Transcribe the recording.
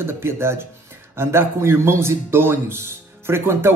Da piedade, andar com irmãos idôneos, frequentar